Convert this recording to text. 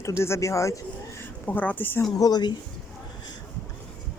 Туди забігають погратися в голові.